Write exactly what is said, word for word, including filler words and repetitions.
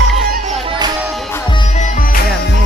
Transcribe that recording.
Ayan,